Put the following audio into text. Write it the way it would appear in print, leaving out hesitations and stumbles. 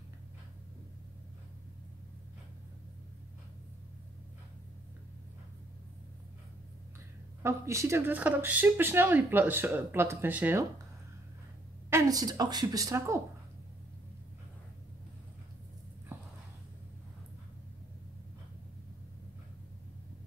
Oh, je ziet ook, dat gaat ook super snel met die platte penseel. En het zit ook super strak op.